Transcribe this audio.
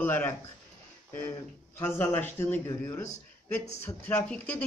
Olarak fazlalaştığını görüyoruz ve trafikte de.